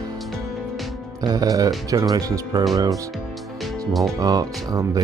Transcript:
Generations promos, some alt arts, and the